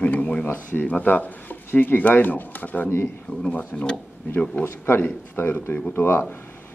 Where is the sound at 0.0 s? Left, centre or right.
Left.